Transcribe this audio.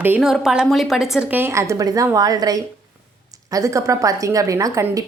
அப்படின்னு ஒரு பழமொழி படிச்சிருக்கேன். அதுபடி தான் வாழ்கிறேன். அதுக்கப்புறம் பார்த்தீங்க அப்படின்னா கண்டிப்பாக.